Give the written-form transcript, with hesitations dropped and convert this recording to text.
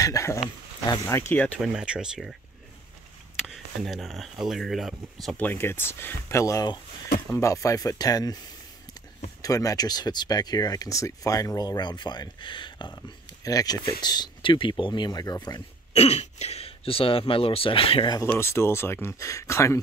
I have an IKEA twin mattress here, and then I layer it up, some blankets, pillow. I'm about 5'10". Twin mattress fits back here. I can sleep fine, roll around fine. It actually fits two people, me and my girlfriend. Just my little setup here. I have a little stool so I can climb.